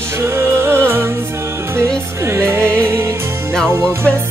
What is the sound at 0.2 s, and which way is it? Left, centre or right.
Music, right.